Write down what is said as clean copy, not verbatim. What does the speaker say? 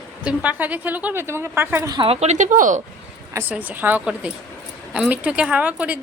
তুমি পাখা দিয়ে খেলো করবে? তোমাকে পাখা হাওয়া করে দেবো। আচ্ছা আচ্ছা, হাওয়া করে দিই। আমি মিঠুকে হাওয়া করে।